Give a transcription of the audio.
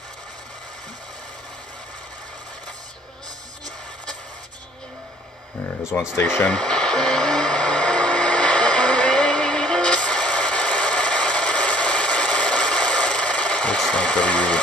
There's one station. Looks like